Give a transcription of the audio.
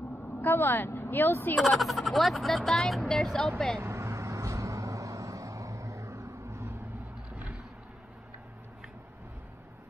Come on, you'll see what's the time there's open.